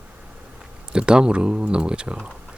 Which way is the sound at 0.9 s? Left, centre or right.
Centre.